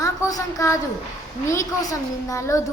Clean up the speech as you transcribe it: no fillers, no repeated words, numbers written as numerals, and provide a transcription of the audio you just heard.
నా కోసం కాదు, నీ కోసం. నిన్నలో.